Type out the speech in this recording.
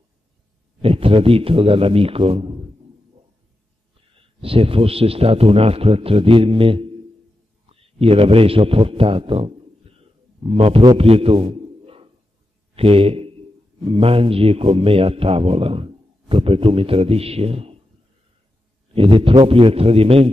È tradito dall'amico. Se fosse stato un altro a tradirmi, io l'avrei sopportato, ma proprio tu, che mangi con me a tavola, proprio tu mi tradisci? Ed è proprio il tradimento.